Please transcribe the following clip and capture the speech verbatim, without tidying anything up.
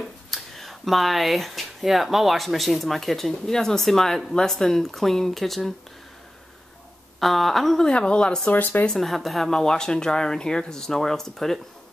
My, yeah, my washing machine's in my kitchen. You guys wanna see my less than clean kitchen? Uh, I don't really have a whole lot of storage space, and I have to have my washer and dryer in here 'cause there's nowhere else to put it.